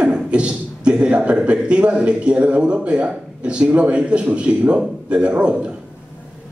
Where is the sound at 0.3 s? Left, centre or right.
Centre.